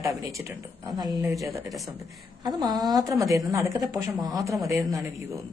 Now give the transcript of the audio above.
അഭിനയിച്ചിട്ടുണ്ട്. അത് നല്ലൊരു രസമുണ്ട്. അത് മാത്രം മതിയായിരുന്നു, നടുക്കത്തെ പോർഷൻ മാത്രം മതിയായിരുന്നാണ് എനിക്ക് തോന്നുന്നത്.